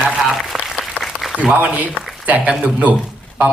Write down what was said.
นะครับ ถือว่าวันนี้แจกกันหนุกๆ